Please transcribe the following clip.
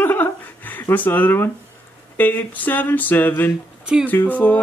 What's the other one? 8 7 7 2 4.